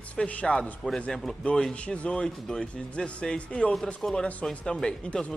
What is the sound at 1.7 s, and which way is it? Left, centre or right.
A man's voice, left.